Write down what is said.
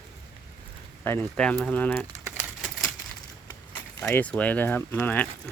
ได้หนึ่งแต้มนะครับนั่นนะ ไซส์สวยเลยครับนั่นนะ